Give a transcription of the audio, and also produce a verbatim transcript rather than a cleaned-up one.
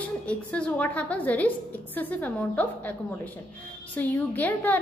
Excess, what happens? There is excessive amount of accommodation. So you get an